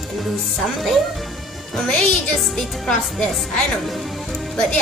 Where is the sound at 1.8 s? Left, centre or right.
Centre.